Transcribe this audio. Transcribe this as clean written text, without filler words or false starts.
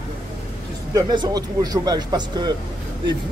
Qui demain se retrouvent au chômage parce que les